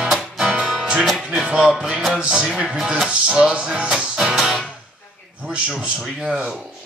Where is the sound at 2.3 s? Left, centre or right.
Centre.